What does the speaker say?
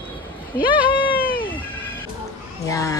Yay! Yan.